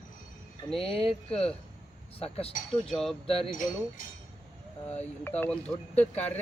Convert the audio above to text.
ಅನೇಕ ಸಾಕಷ್ಟು ಜವಾಬ್ದಾರಿಗಳು, ಇಂಥ ಒಂದು ದೊಡ್ಡ ಕಾರ್ಯ.